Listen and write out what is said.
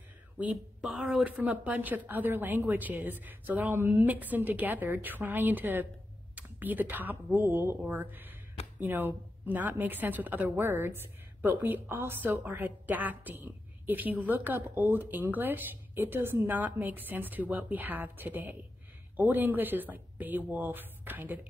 We borrowed from a bunch of other languages, so they're all mixing together, trying to be the top rule or, you know, not make sense with other words, but we also are adapting. If you look up Old English, it does not make sense to what we have today. Old English is like Beowulf kind of.